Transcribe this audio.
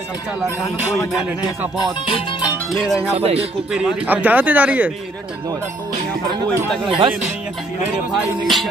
चला नहीं कोई, मैंने देखा बहुत कुछ ले रहे यहाँ पर देखो फिर अब जाते जा रही है। तो यहाँ पर कोई तगड़ा गेम नहीं है मेरे भाई ने।